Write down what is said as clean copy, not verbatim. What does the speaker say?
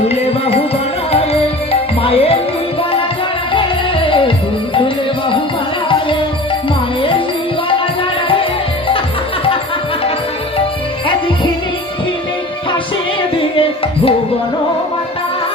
তুলে বাহু বাড়ায়ে মায়ের গলা জড়ায়ে, ফুল তুলে বাহু বাড়ায়ে মায়ের গলা জড়ায়ে, আজ খিলি খিলি হাসি দিয়ে ভুবন মাতা।